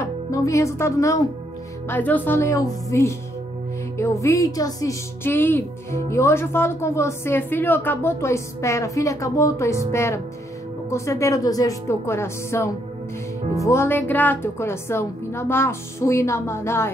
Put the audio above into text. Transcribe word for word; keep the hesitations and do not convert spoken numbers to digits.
Não vi resultado não. Mas Deus fala, eu vi. Eu vi e te assisti. E hoje eu falo com você, filho, acabou tua espera. Filha, acabou tua espera. Vou conceder o desejo do teu coração. E vou alegrar teu coração. Inamaçu, inamanai.